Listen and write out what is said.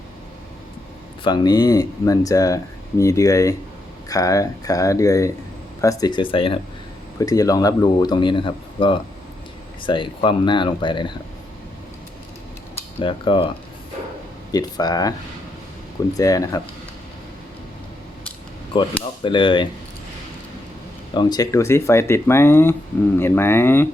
ฝั่งนี้มันจะมีเดือยขาเดือยพลาสติกใสๆนะครับ เพื่อที่จะรองรับรูตรงนี้นะครับ ก็ ใส่คว่ำหน้าลงไปเลยนะครับ แล้วก็ ปิดฝา กุญแจนะครับ กดล็อกไปเลย ลองเช็คดูซิไฟติดไหมเห็นไหม